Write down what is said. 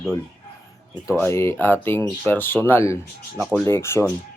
Idol. Ito ay ating personal na collection.